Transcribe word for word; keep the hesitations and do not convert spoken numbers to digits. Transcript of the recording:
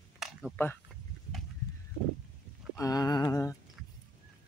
Ano pa? Ah,